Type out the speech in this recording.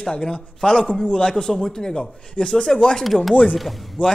Instagram, fala comigo lá que eu sou muito legal. E se você gosta de música, gosta